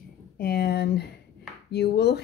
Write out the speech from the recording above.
And you will